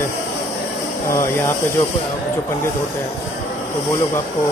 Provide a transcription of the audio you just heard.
यहाँ पे जो पंडित होते हैं तो वो लोग आपको।